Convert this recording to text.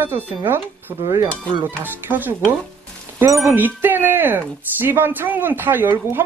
줬으면 불을 약불로 다시 켜주고, 여러분 이때는 집안 창문 다 열고.